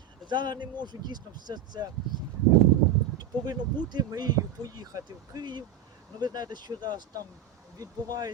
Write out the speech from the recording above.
Зараз не можу дійсно все це повинно бути. Мрію поїхати в Київ. Ну, ви знаєте, що зараз там відбувається.